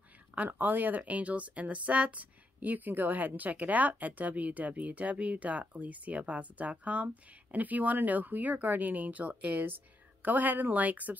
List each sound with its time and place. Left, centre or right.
0.5 s speech: right